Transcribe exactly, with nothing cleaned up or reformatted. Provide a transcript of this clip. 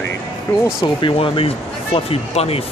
It'll also be one of these fluffy bunny.